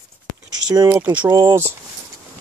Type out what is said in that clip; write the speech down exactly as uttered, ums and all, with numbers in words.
Steering wheel controls.